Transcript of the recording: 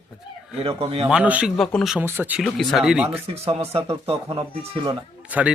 এরকমই। মানসিক বা কোনো সমস্যা ছিল কি? শারীরিক? মানসিক সমস্যা তো তখন অবধি ছিল না। শারীরিক।